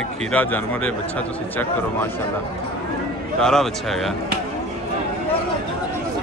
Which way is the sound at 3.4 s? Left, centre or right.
Centre.